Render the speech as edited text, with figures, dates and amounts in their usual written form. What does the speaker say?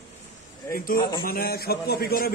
কিন্তু মানে সব কপি করে।